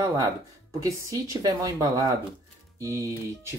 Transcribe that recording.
Embalado. Porque se tiver mal embalado e